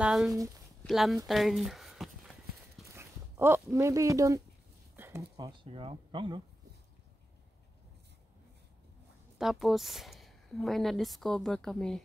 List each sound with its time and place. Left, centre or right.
0.0 s speech: centre
2.9 s a sound: centre
4.9 s speech: centre
9.4 s speech: centre